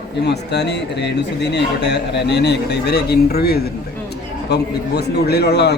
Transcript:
ഈ മസ്താനി രേണുസുധീനെ ആയിക്കോട്ടെ റെനേനെ ആയിക്കോട്ടെ ഇവരെയൊക്കെ ഇന്റർവ്യൂ ചെയ്തിട്ടുണ്ട്. അപ്പം ബിഗ് ബോസിന്റെ ഉള്ളിലുള്ള.